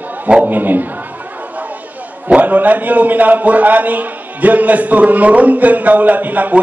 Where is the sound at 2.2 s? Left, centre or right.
Right.